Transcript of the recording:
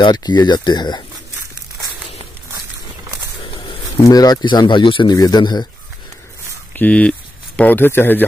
तैयार किए जाते हैं। मेरा किसान भाइयों से निवेदन है कि पौधे चाहे जहाँ।